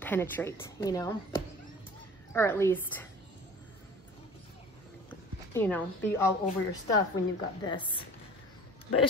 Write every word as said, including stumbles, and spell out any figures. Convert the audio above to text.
Penetrate, you know, or at least, you know, be all over your stuff when you've got this. But it's